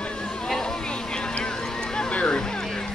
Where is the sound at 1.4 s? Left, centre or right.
Centre.